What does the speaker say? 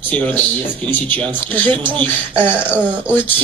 Северодонецке, Лисичанске, Répond au